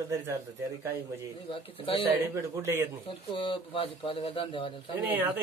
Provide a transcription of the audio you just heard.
तरी चालतं त्याला काही म्हणजे नाही, बाकीचं काही साईड इफेक्ट कुठले येत नाही. पण तो भाजीपालेवाला, धंद्यावाल्याला नाही, आता.